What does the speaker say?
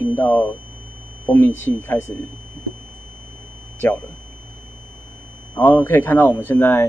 听到蜂鸣器开始叫了，然后可以看到我们现在。